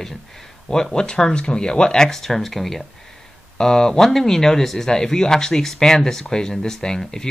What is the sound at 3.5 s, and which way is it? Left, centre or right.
Speech, centre.